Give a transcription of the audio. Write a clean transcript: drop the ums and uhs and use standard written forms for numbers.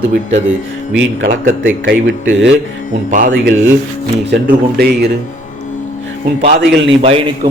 விட்டது. வீண் கலக்கத்தை கைவிட்டு உன் பாதையில் நீ சென்று கொண்டே இரு. உன் பாதையில் நீ பயணிக்கும்.